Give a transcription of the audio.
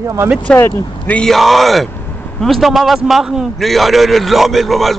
Hier mal mitzelten. Ja. Wir müssen doch mal was machen. Ja, klar müssen wir was.